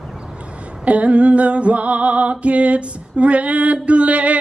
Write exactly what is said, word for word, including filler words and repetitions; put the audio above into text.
And the rocket's red glare.